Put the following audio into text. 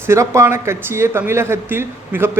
சிறப்பான கட்சியே தமிழகத்தில் மிக.